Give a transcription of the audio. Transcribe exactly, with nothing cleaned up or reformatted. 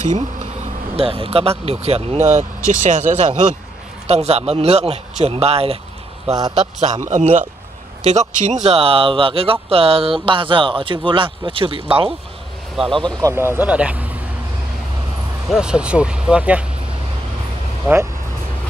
Phím để các bác điều khiển chiếc xe dễ dàng hơn, tăng giảm âm lượng này, chuyển bài này và tắt giảm âm lượng. Cái góc chín giờ và cái góc ba giờ ở trên vô lăng nó chưa bị bóng và nó vẫn còn rất là đẹp, rất là sần sùi các bác nhé. Đấy.